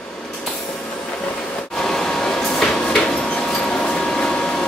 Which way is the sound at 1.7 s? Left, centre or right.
Centre.